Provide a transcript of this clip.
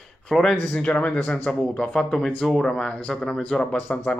Florenzi sinceramente senza voto, ha fatto mezz'ora, ma è stata una mezz'ora abbastanza.